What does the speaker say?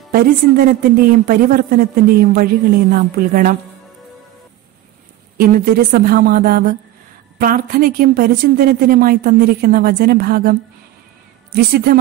പരിചിന്തനത്തിന്റെയും പരിവർത്തനത്തിന്റെയും വഴികളെ നാം പുൽകണം. ഇന്ന് തിരുസഭാമാതാവ് പ്രാർത്ഥനയ്ക്കും പരിചിന്തനത്തിനുമായി തന്നിരിക്കുന്ന വചനഭാഗം വിശുദ്ധ.